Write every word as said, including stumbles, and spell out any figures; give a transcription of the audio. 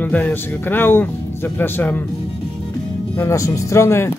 Oglądania naszego kanału. Zapraszam na naszą stronę.